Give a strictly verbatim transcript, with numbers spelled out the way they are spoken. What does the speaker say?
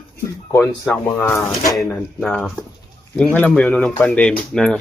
Cons ng mga tenant na yung alam mo yun, nung pandemic na.